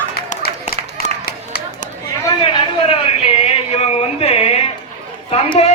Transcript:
இவங்க நடுவர் அவர்களே, இவங்க வந்து சந்தோஷ.